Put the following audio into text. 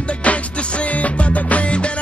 The gangster scene for the green that.